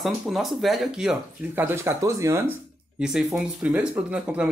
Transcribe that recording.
Passando pro nosso velho aqui, ó. Liquidificador de 14 anos. Isso aí foi um dos primeiros produtos que nós compramos.